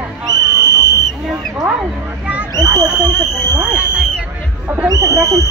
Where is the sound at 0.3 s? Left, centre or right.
Right.